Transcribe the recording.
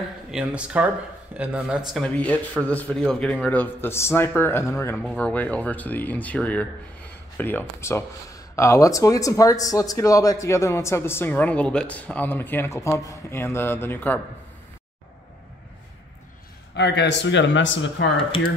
And this carb, and then that's going to be it for this video of getting rid of the Sniper, and then we're going to move our way over to the interior video. So let's go get some parts, let's get it all back together, and let's have this thing run a little bit on the mechanical pump and the new carb. All right guys, so we got a mess of a car up here.